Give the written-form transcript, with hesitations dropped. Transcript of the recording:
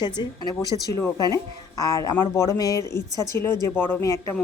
মানে বসেছিল ওখানে। আর আমার বড় মেয়ের ইচ্ছা ছিল যে বড় মেয়ে একটা।